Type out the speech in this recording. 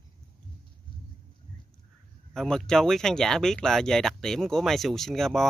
Mực cho quý khán giả biết là về đặc điểm của mai xù Singapore.